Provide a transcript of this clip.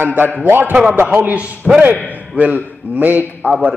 And that water of the Holy Spirit will make our